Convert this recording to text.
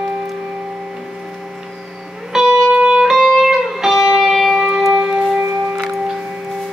(no speech)